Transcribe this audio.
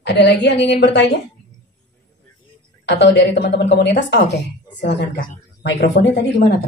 Ada lagi yang ingin bertanya? Atau dari teman-teman komunitas? Oh, oke, silakan Kak. Mikrofonnya tadi di mana?